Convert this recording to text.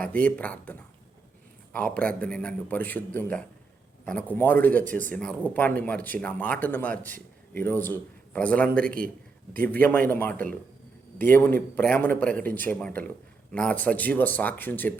అదే ప్రార్థన. ఆ ప్రార్థనే నన్ను పరిశుద్ధంగా తన కుమారుడిగా చేసి, నా రూపాన్ని మార్చి, నా మాటను మార్చి, ఈరోజు ప్రజలందరికీ దివ్యమైన మాటలు, దేవుని ప్రేమను ప్రకటించే మాటలు, నా సజీవ సాక్ష్యం చెప్పి.